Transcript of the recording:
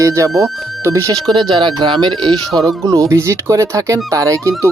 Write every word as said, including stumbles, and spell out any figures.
যাব। তো বিশেষ করে যারা গ্রামের এই সড়কগুলো ভিজিট করে থাকেন, তারাই কিন্তু।